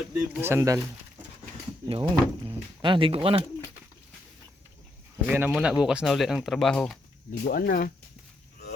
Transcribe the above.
Sandal. Yun. Ah, ligo ka na. Uwi na muna, bukas na ulit ang trabaho. Liguan na.